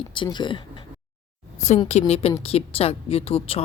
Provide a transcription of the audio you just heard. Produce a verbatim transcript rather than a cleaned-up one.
เช่นเคย ซึ่งคลิปนี้เป็นคลิปจาก YouTube Short.